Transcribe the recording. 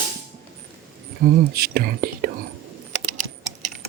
Tsis rau dim dhau.